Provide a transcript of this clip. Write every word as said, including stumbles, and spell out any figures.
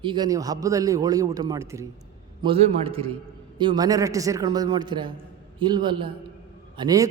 ಈಗ ನೀವು ಹಬ್ಬದಲ್ಲಿ ಹೋಳಿಗೆ ಊಟ ಮಾಡ್ತೀರಿ, ಮದುವೆ ಮಾಡ್ತೀರಿ, ನೀವು ಮನೆಯವರಷ್ಟೇ ಸೇರ್ಕೊಂಡು ಮದುವೆ ಮಾಡ್ತೀರಾ? ಇಲ್ವಲ್ಲ. ಅನೇಕ.